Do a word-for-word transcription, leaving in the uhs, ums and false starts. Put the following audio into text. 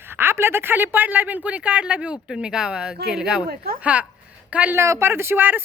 आपल्या तर खाली पडला बिन कुणी काढला बी उपटून. मी गावा गेले गावात. हा, खाली परदेशी वारस.